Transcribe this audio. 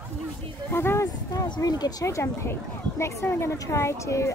Well, that was really good show jumping. Next time I'm going to try to